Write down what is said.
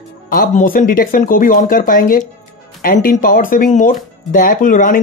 आप motion detection को भी ऑन कर पाएंगे। And in power saving mode the app will run in